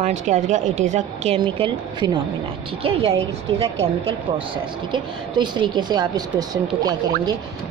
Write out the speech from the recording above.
क्या आएगा? It is a chemical phenomena, ठीक है, या it is a chemical process, ठीक है। तो इस तरीके से आप इस क्वेश्चन को क्या करेंगे?